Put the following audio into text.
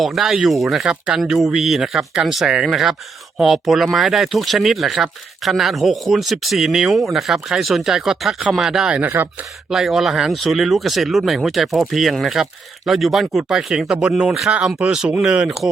อกได้อยู่นะครับกัน UV นะครับกันแสงนะครับห่อผลไม้ได้ทุกชนิดแหละครับ ขนาด6คูณ14 นิ้วนะครับ ใครสนใจก็ทักเข้ามาได้นะครับไร่อรหันต์ศูนย์เรียนรู้เกษตรรุ่นใหม่หัวใจพอเพียงนะครับ เราอยู่บ้านกุดปลาเข็งตำบลโนนค่าอำเภอสูงเนินโค